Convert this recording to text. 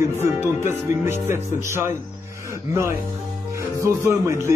Sind und deswegen nicht selbst entscheiden. Nein, so soll mein Leben.